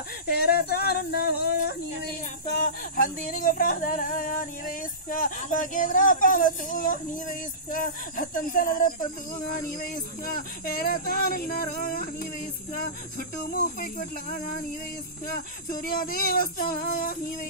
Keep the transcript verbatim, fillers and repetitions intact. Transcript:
ఎరతానున్నావో నీవే ఇస్తా, హందినిగ ప్రార్థన నీవే ఇస్తా, భాగ్యేంద్ర పావతు నీవే ఇస్తా, హతం సలద్రపతు నీవే ఇస్తా, ఎరతానున్నారో నీవే ఇస్తా, చుట్టూ ముప్పై కోట్ల నీవే ఇస్తా, సూర్యదేవస్థ నీవే.